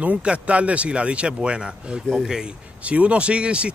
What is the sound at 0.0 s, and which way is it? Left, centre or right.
Speech, right.